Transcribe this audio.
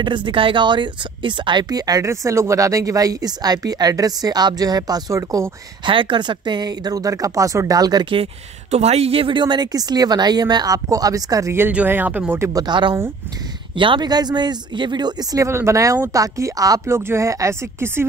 Address दिखाएगा और इस आईपी एड्रेस से लोग बता दें कि भाई इस आईपी एड्रेस से आप जो है पासवर्ड को हैक कर सकते हैं इधर उधर का पासवर्ड डाल करके। तो भाई ये वीडियो मैंने किस लिए बनाई है, मैं आपको अब इसका रियल जो है यहाँ पे मोटिव बता रहा हूँ। यहाँ पे गाइज मैं ये वीडियो इसलिए बनाया हूँ ताकि आप लोग जो है ऐसे किसी भी